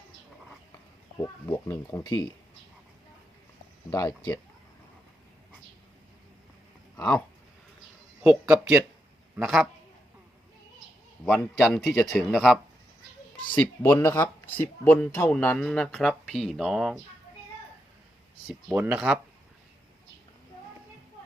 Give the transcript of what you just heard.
6บวก1คงที่ ได้7เอา6กับ7นะครับ วันจันทร์ที่จะถึงนะครับ10บนนะครับ10บนเท่านั้นนะครับ พี่น้อง10บนนะครับ